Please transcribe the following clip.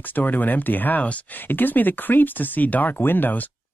Next door to an empty house. It gives me the creeps to see dark windows.